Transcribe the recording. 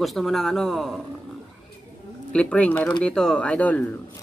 Gusto mo ng ano, clip ring, mayroon dito, idol.